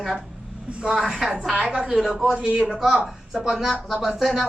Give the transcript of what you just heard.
ครับ ก็ซ้ายก็คือโลโก้ทีม แล้วก็สปอนเซอร์หน้า